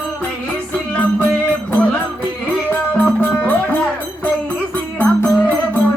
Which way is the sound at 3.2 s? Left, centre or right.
Left.